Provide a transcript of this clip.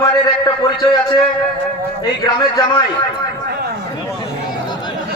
একটা পরিচয় আছে, এই গ্রামের জামাই।